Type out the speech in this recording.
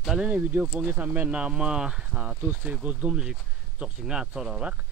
ད་ལན་ནི་བི་ཌིའོ་པོ་ངའི་བསམ་པའི་ནང་མ་དུས་སེ་དགོས་འདུམ་ཞིག་ཙོགས་ཤིག་ང་ཚོར་ར་རག།